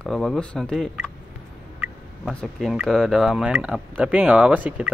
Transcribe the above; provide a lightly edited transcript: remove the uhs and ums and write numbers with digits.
Kalau bagus nanti masukin ke dalam line up. Tapi nggak apa-apa sih kita.